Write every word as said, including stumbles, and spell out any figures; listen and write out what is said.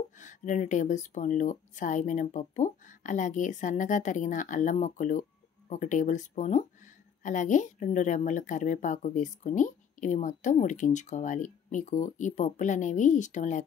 రెండు టేబుల్ స్పూన్లు సాయి మినపప్పు, అలాగే సన్నగా తరిగిన అల్లం ముక్కలు ఒక టేబుల్ స్పూను, అలాగే రెండు రెమ్మలు కరివేపాకు వేసుకుని ఇవి మొత్తం ఉడికించుకోవాలి. మీకు ఈ పప్పులు అనేవి ఇష్టం లేక.